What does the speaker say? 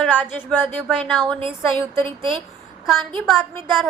રાજેશ બળદેવભાઈ નાઓને સંયુક્ત રીતે ખાનગી બાતમીદાર.